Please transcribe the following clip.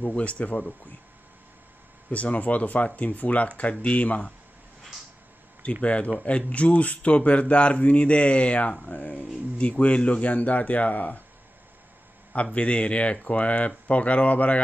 Queste foto qui. Queste sono foto fatte in Full HD, ma ripeto, è giusto per darvi un'idea di quello che andate a vedere, ecco, è poca roba, ragazzi.